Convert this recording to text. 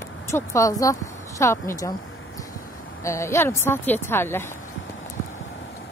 Çok fazla şey yapmayacağım. Yarım saat yeterli.